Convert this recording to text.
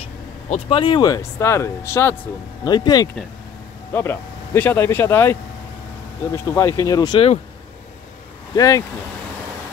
Odpaliłeś, stary, szacun. No i pięknie. Dobra, wysiadaj, wysiadaj, żebyś tu wajchy nie ruszył. Pięknie.